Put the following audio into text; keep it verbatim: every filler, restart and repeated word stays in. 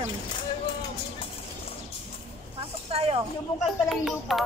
Pasok tayo. Bubungkal pa lang yung lupa.